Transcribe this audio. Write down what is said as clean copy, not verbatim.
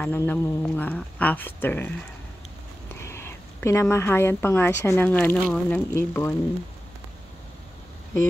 Ano namunga after. Pinamahayan pa nga siya ng ibon. Ayun.